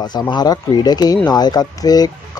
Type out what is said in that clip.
සමහරක් ක්‍රීඩකයින් නායකත්වයේ.